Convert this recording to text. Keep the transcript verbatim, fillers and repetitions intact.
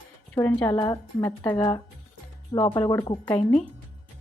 చూడండి, చాలా మెత్తగా లోపల కూడా కుక్ అయింది.